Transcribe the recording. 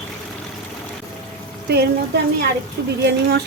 তো এর মধ্যে আমি আরেকটু বিরিয়ানি মশলা।